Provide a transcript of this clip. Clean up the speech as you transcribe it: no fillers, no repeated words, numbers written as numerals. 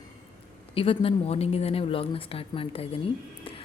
ಇವತ್ತು ನಾನು ಮಾರ್ನಿಂಗಿಂದನೇ ವ್ಲಾಗ್ನ ಸ್ಟಾರ್ಟ್ ಮಾಡ್ತಾಯಿದ್ದೀನಿ.